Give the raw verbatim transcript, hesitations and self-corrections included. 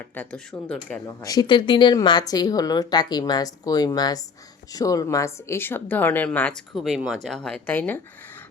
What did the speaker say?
এত সুন্দর কেন হয়? শীতের দিনের মাছই হলো টাকি মাছ, কই মাছ, শোল মাছ, এইসব ধরনের মাছ খুবই মজা হয়, তাই না?